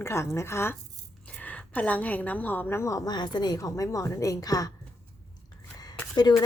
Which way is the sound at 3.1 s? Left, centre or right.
Left.